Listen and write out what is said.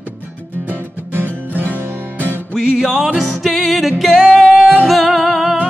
We ought to stay together.